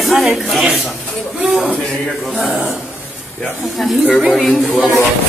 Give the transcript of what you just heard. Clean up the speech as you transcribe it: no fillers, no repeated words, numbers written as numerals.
Yeah. Everybody leave gloves off.